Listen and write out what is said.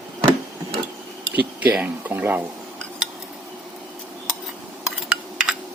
พริกแกงของเรา